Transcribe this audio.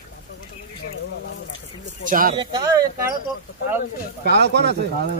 चार. काळा कोणाचं आहे?